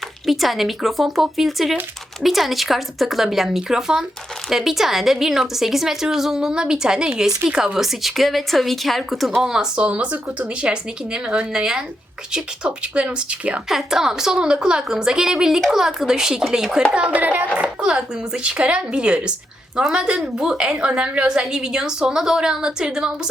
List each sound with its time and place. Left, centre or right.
0.3 s a woman's voice: centre; by 17.7 s right
17.7 s a woman's voice: centre